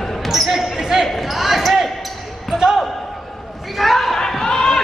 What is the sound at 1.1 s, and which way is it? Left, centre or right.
Basketball bounce, centre.